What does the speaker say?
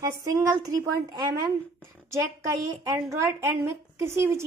है single 3 mm Jack का ये एंड्रॉयड एंड में किसी भी चीज।